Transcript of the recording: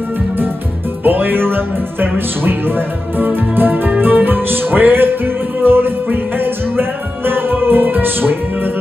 Boy, run the Ferris wheel now. Square through and roll it three hands around now. Swing a little.